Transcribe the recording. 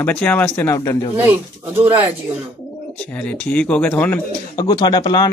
بچیاں واسطے نہ اڈن جوگا؟ نہیں، ادھورا ہے جی ہن۔ چلو ٹھیک ہو گیا۔ تے ہن اگوں تہاڈا پلان؟